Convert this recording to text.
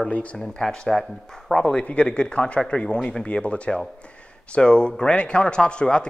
Leaks and then patch that. And probably if you get a good contractor, you won't even be able to tell. So granite countertops throughout the